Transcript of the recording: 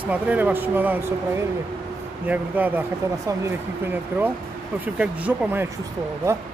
Смотрели ваш чемодан, все проверили. Я говорю, да, хотя на самом деле их никто не открывал. В общем, как жопа моя чувствовала, да?